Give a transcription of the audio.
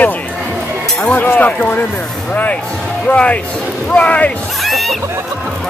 I want the stuff going in there. Rice, rice, rice!